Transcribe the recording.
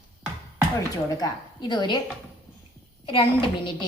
ഒഴിച്ചു കൊടുക്കാം. ഇതൊരു 2 മിനിറ്റ്.